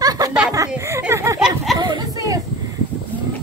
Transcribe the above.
Nasi. Oh, sis.